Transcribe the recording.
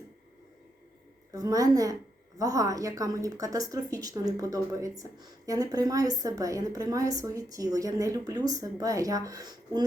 В мене вага, яка мені катастрофічно не подобається. Я не приймаю себе, я не приймаю своє тіло, я не люблю себе, я